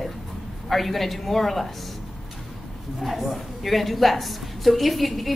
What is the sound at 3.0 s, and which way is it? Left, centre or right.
A woman's voice, centre.